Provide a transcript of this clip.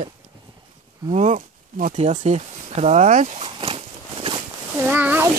Nå, Mathias sier klær. Klær.